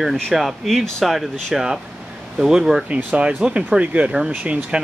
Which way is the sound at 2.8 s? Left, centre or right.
Centre.